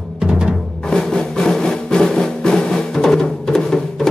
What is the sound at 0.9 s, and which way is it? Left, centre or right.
Music, centre.